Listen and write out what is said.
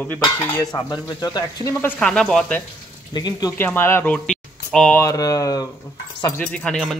वो भी बची हुई है, सांभर भी बचा हुआ है। तो एक्चुअली मेरे पास खाना बहुत है, लेकिन क्योंकि हमारा रोटी और सब्जी वब्जी खाने का मन।